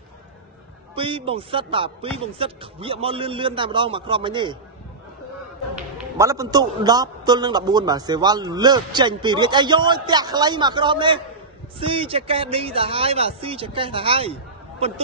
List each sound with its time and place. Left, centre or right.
0.9 s a man's voice: centre
5.8 s a man's voice: centre